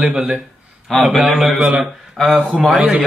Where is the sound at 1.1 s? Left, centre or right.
Centre.